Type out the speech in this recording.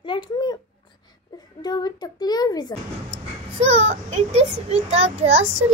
Let me do with the clear vision. So it is with a glass.